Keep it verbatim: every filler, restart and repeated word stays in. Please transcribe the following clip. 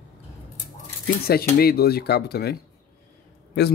vinte e sete e meio, doze de cabo também. Mesmo.